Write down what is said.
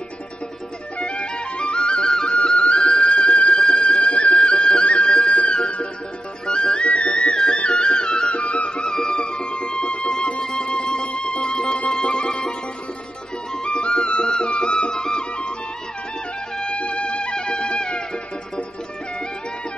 (no speech)